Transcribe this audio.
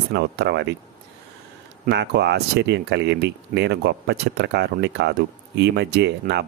ఉత్తరం అది. నాకు ఆశ్చర్యం కలిగింది. నేను గొప్ప చిత్రకారుణ్ణి కాదు. ఈ మధ్యే నా